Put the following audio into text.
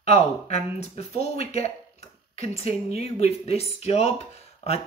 Oh, and before we continue with this job, I